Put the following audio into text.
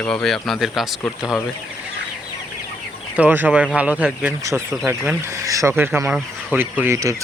এভাবে আপনাদের কাজ করতে হবে। তো সবাই ভালো থাকবেন, সুস্থ থাকবেন। শখের খামার ফরিদপুর ইউটিউব।